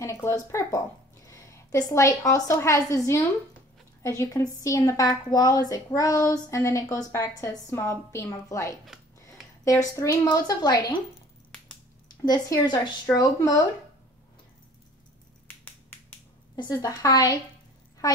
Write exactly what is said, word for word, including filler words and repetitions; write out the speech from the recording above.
And it glows purple. This light also has the zoom, as you can see in the back wall as it grows, and then it goes back to a small beam of light. There's three modes of lighting. This here's our strobe mode. This is the high, high.